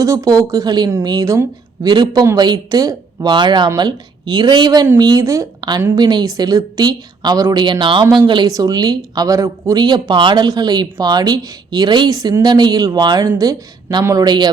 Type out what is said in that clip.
பொழுதுபோக்குகளின் மீதும் விருப்பம் வைத்து வாழாமல் இறைவன் மீது அன்பினை செலுத்தி அவருடைய நாமங்களை சொல்லி அவருக்குரிய பாடல்களை பாடி இறை சிந்தனையில் வாழ்ந்து நம்மளுடைய.